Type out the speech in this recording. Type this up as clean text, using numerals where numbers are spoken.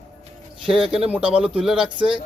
সে এখানে মোটা বালু তুলে রাখছে।